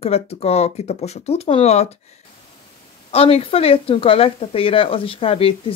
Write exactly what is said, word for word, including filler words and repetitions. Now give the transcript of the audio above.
Követtük a kitaposott útvonalat. Amíg felértünk a legtetejére, az is kábé.